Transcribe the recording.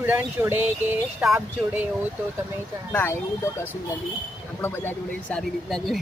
Student જોડે કે staff જોડે એવું તો તમે જણાવો. ના, એવું તો કશું નથી. આપણે બધા જોડે સારી રીતના.